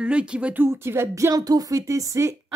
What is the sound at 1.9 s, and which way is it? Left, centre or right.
Speech, right.